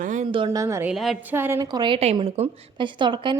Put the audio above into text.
എന്തുകൊണ്ടാണെന്നറിയില്ല. അടിച്ചു വാരാൻ കുറേ ടൈം എടുക്കും, പക്ഷെ തുടക്കാൻ.